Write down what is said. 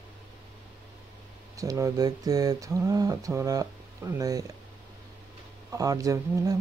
चलो देखते हैं, थोड़ा थोड़ा नहीं, 8 जेम्स मिला।